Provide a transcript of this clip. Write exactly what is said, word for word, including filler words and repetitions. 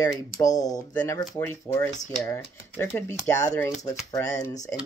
Very bold. The number forty-four is here. There could be gatherings with friends and